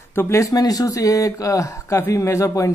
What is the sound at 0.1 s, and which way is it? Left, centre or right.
A man's voice, left.